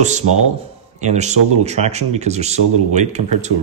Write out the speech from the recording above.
Small and there's so little traction because there's so little weight compared to a